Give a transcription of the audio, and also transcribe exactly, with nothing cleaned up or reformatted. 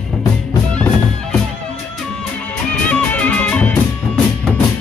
(no speech)